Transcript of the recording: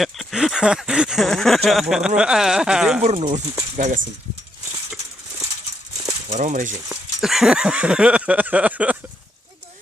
Burnunu öpeceğim, burnunu. Tutayım burnunu, gagasını. Var mı Recep?